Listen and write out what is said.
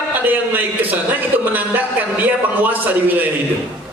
Ada yang naik ke sana itu menandakan dia penguasa di wilayah itu.